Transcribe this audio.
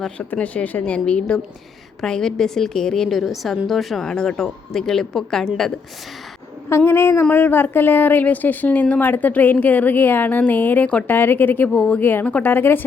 വർഷത്തിന് ശേഷം ഞാൻ വീണ്ടും പ്രൈവറ്റ് ബസ്സിൽ കയറിയതിന്റെ ഒരു സന്തോഷമാണ് കേട്ടോ നിങ്ങളിപ്പോൾ കണ്ടത്. അങ്ങനെ നമ്മൾ വർക്കല റെയിൽവേ സ്റ്റേഷനിൽ നിന്നും അടുത്ത ട്രെയിൻ കയറുകയാണ്. നേരെ കൊട്ടാരക്കരയ്ക്ക് പോവുകയാണ്. കൊട്ടാരക്കര.